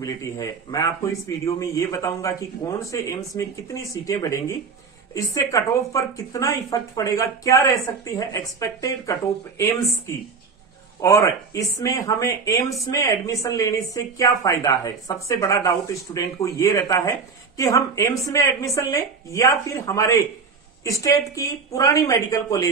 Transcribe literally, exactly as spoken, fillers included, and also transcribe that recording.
है। मैं आपको इस वीडियो में ये बताऊंगा कि कौन से एम्स में कितनी सीटें बढ़ेंगी, इससे कट ऑफ पर कितना इफेक्ट पड़ेगा, क्या रह सकती है expected cut off AIIMS की, और इसमें हमें एम्स में एडमिशन लेने से क्या फायदा है। सबसे बड़ा डाउट स्टूडेंट को ये रहता है कि हम एम्स में एडमिशन लें या फिर हमारे स्टेट की पुरानी मेडिकल कॉलेज।